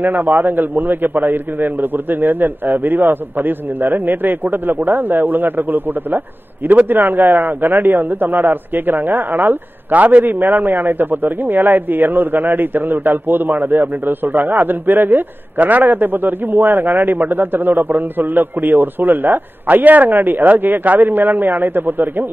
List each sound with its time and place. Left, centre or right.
0.0 s speech: right